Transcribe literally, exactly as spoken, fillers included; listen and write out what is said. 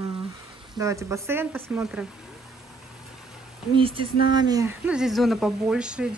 Давайте бассейн посмотрим вместе с нами. Ну, здесь зона побольше.